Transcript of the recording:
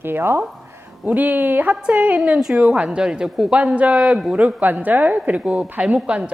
우리 하체에 있는 주요 관절, 이제 고관절, 무릎 관절, 그리고 발목 관절.